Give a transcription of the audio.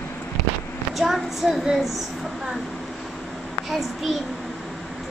John Silver's has been.